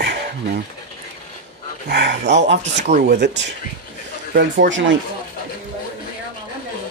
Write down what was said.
No. I'll have to screw with it. But unfortunately...